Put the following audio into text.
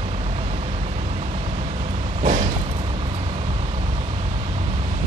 (no speech)